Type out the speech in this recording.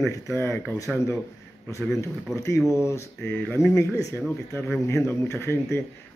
Que está causando los eventos deportivos, la misma iglesia, ¿no?, que está reuniendo a mucha gente.